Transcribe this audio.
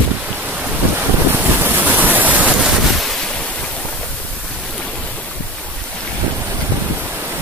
(no speech)